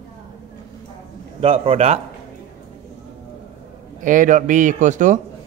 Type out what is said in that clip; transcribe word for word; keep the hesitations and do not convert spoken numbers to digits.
Dot product A dot B equals to.